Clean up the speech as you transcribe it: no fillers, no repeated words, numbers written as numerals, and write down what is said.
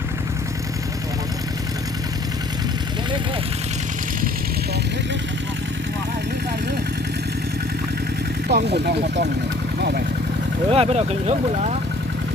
ต้องหุ่นต้องต้องเข้าไป เออไปเอาขึ้นเรื่องบุญละ